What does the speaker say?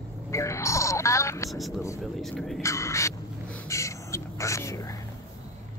This is little Billy's grave. Here.